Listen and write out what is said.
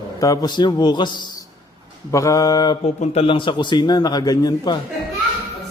Tapos niyo bukas, baka pupunta lang sa kusina, nakaganyan pa.